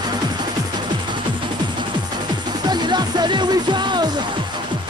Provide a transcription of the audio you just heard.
Bring it up, said here we come.